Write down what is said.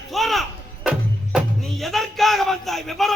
சோரா, நீ எதற்காக வந்தாய்? விவரம்.